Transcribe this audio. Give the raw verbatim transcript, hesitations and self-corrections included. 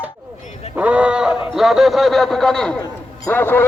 व यादव साहेब या ठिकाणी या सोहळ्यात.